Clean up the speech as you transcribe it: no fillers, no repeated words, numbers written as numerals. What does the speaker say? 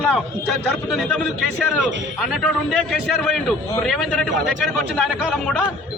జరుపుతుంది. ఇంతకుముందు కేసీఆర్ అన్నటోడు ఉండే కేసీఆర్ పోయిండు. రేవంత్ రెడ్డి కూడా దగ్గరకు వచ్చింది ఆయన కాలం కూడా.